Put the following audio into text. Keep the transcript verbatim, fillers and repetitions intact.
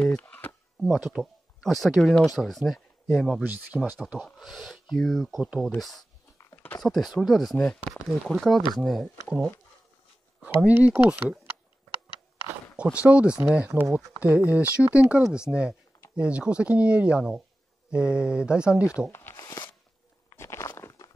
ー、まあちょっと足先を入れ直したらですね、えー、まあ無事着きましたということです。さて、それではですね、えー、これからですね、このファミリーコース、こちらをですね、登って、えー、終点からですね、えー、自己責任エリアの、えー、だいさんリフト。